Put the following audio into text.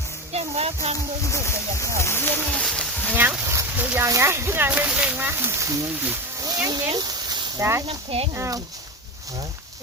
แจ้งว่าพังเบิ่งลูกก็อยากเข้าโรงเรียนแน่ ยังดูยาวยังยังเร่งๆมา มีหยังกิน นี่ยังกินได้ น้ำแข็ง เอา ฮะ